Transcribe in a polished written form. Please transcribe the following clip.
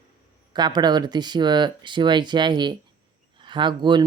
कापडावरती शिवायची आहे. हा गोल.